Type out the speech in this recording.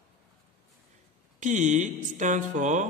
P stands for